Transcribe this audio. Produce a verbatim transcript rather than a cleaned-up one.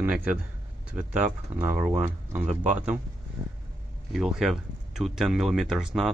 Connected to the top, another one on the bottom. You will have two ten millimeter nut.